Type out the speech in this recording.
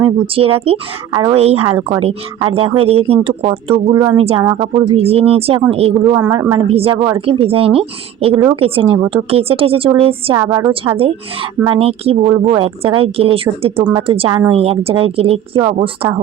আমি গুছিয়ে রাখি আর ও এই হাল করে। আর দেখো এদিকে কিন্তু কতগুলো আমি জামা কাপড় ভিজিয়ে নিয়েছি, এখন এগুলো আমার মানে ভিজাবো আর কি, ভেজাইনি, এগুলোও কেচে নেবো। তো কেচে টেচে চলে এসেছে আবারও ছাদে। মানে কি বলবো, এক জায়গায় গেলে সত্যি তোমরা তো জানোই এক জায়গায় গেলে কী অবস্থা হয়।